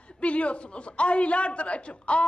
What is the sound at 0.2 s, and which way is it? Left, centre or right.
A man's voice, left.